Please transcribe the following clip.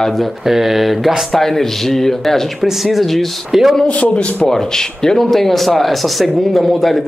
Gastar energia, né? A gente precisa disso. Eu não sou do esporte, eu não tenho essa segunda modalidade.